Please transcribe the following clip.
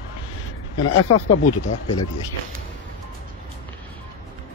Yəni əsas da budur da, belə deyək.